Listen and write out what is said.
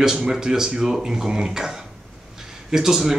Su muerte haya sido incomunicada. Estos elementos.